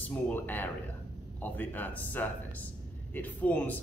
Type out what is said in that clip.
Small area of the Earth's surface. It forms